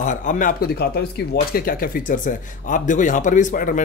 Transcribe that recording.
अब मैं आपको दिखाता हूँ इसकी वॉच के क्या क्या फीचर्स हैं। आप देखो यहाँ पर भी स्पाइडरमैन।